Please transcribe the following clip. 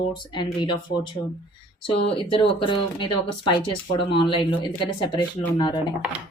And Wheel of Fortune. So ఇద్దరు ఒకరు మీద ఒకరు స్పై చేసుకోవడం ఆన్లైన్లో, ఎందుకంటే సెపరేషన్లో ఉన్నారు అని.